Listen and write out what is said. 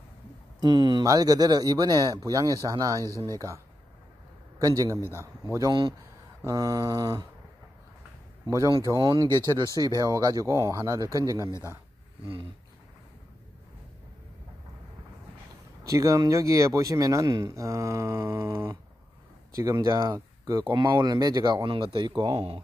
말 그대로 이번에 부양에서 하나 있습니까? 건진 겁니다. 모종 좋은 개체를 수입해 와가지고 하나를 건진 겁니다. 지금 여기에 보시면은 지금 그 꽃망울을 맺어가 오는 것도 있고.